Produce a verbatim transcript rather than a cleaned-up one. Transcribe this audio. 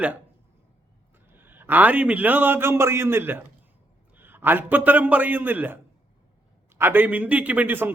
ആരെയും ഇല്ലാതാക്കാൻ പറയുന്നില്ല, അല്പത്തരം പറയുന്നില്ല. അദ്ദേഹം ഇന്ത്യക്ക് വേണ്ടി.